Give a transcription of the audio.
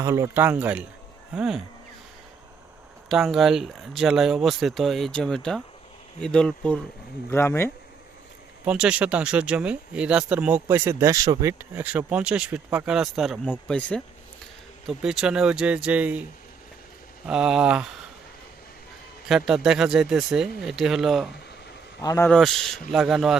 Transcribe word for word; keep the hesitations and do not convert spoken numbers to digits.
হলো টাঙ্গাইল। হ্যাঁ, টাঙ্গাইল জেলায় অবস্থিত এই জমিটা, ইদলপুর গ্রামে পঞ্চাশ শতাংশ জমি। এই রাস্তার মুখ পাইছে দেড়শো ফিট, একশো পঞ্চাশ ফিট পাকা রাস্তার মুখ পাইছে। তো পেছনে ওই যে যেই ক্ষেতটা দেখা যাইতেছে, এটি হলো আনারস লাগানো।